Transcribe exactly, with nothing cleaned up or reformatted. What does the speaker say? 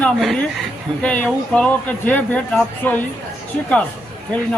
મળી કે એવું કરો કે જે ભેટ આપશો એ સ્વીકારશો. થેલીના.